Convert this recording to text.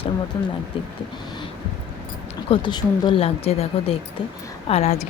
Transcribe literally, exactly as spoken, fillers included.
মতন লাগ দেখতে, কত সুন্দর লাগছে দেখো দেখতে। আর আজকে।